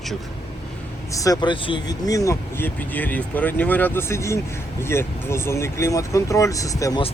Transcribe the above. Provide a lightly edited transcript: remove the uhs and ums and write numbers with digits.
Все працює відмінно, є підігрів переднього ряду сидінь, є двозонний клімат-контроль, система.